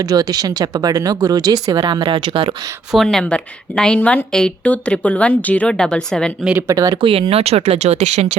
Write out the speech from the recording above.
జ్యోతిష్యం చెప్పబడును. గురూజీ శివరామరాజు గారు. Phone number 9182111077. మీరు ఇప్పటి వరకు ఎన్నో చోట్ల జ్యోతిష్యం.